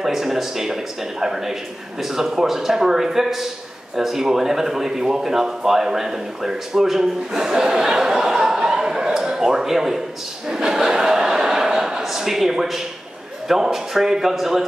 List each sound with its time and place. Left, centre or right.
0.0 s a man's voice: centre
10.5 s a sound: centre
12.0 s a man's voice: centre